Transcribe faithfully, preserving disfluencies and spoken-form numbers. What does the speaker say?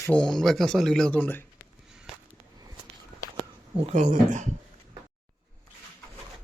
Phone വെക്കാൻ സ്ഥലമില്ലാത്തതുകൊണ്ടേ നോക്കാം.